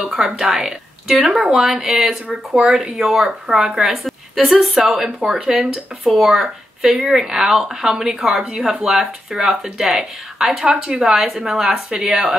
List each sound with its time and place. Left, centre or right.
0.0 s speech: centre
3.0 s speech: centre